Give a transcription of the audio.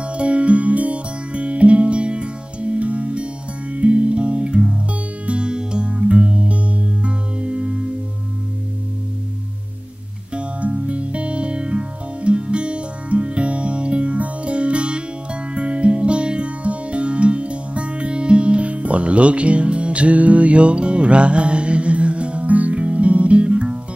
One look into your eyes.